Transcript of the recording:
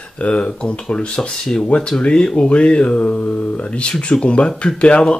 Contre le sorcier Watelet aurait, à l'issue de ce combat, pu perdre.